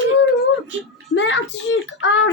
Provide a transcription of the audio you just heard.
Vur vur. Ben atacak.